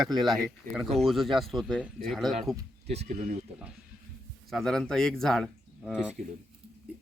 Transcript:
टाकलेलं आहे, कारण का ओझं जास्त होतंय, झाडं खूप. 30 किलोनी उतरला. साधारणतः एक झाड 30 किलो.